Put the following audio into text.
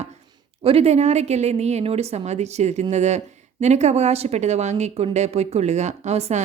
ഒരു ദനാറയ്ക്കല്ലേ നീ എന്നോട് സമ്മതിച്ചിരുന്നത്? നിനക്ക് അവകാശപ്പെട്ടത് വാങ്ങിക്കൊണ്ട് പൊയ്ക്കൊള്ളുക. അവസാനം.